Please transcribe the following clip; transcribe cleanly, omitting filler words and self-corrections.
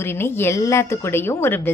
எல்லாத்துக்கூடயும் ஒரு.